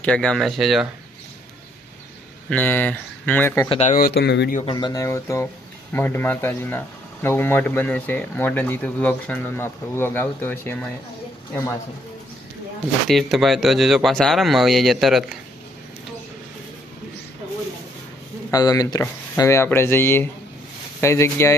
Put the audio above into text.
ક્યાં ગામે છે જો. ને હું એક વખત આવ્યો હતો, મેં વિડીયો પણ બનાવ્યો હતો મઢ માતાજીના. નવું મઢ બને છે મોડર્ન હિતુ બ્લોગ ચેનલમાં આપણો વ્લોગ આવતો હશે, એમાં છે. તીર્થભાઈ તો જો પાછા આરામમાં આવી ગયા તરત. હાલો મિત્રો, હવે આપણે જઈએ કઈ જગ્યાએ?